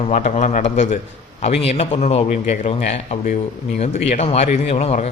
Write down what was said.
மாற்றங்கள்லாம் நடந்தது, அவங்க என்ன பண்ணணும் அப்படின்னு கேட்குறவங்க, அப்படி நீங்கள் வந்து இடம் மாறி இருந்தீங்க அப்படின்னா மறக்காம.